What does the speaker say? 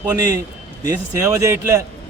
పోనీ దేశ సేవ చేయట్లే.